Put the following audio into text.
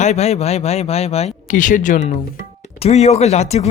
ভাই ভাই ভাই ভাই ভাই ভাই, কিসের জন্য? তুই ওকে লাথি।